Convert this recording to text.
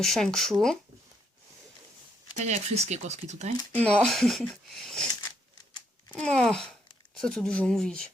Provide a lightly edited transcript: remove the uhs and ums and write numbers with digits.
Shengshu. Tak jak wszystkie kostki tutaj. No. No, co tu dużo mówić.